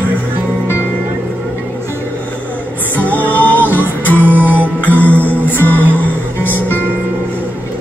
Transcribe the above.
Full of broken thoughts.